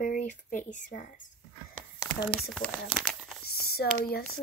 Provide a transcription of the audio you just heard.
Berry face mask from Sephora. So you have to